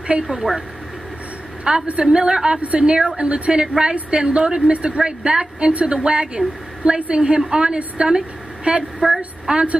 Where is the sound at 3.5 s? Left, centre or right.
Right.